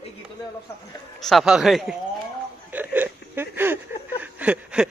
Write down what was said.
চাফা কৰি।